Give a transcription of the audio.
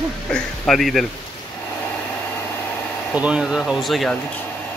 Hadi gidelim. Polonya'da havuza geldik.